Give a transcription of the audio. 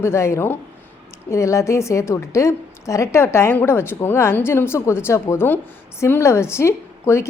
இதாயிரும். இது எல்லாத்தையும் சேர்த்து விட்டுட்டு கரெக்டாக டைம் கூட வச்சுக்கோங்க. 5 நிமிஷம் கொதிச்சா போதும். சிம்மில் வச்சு கொதிக்க.